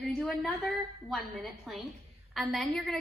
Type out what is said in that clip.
You're gonna do another 1 minute plank, and then you're gonna